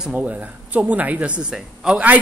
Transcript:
什么人啊？做木乃伊的是谁？哦，埃。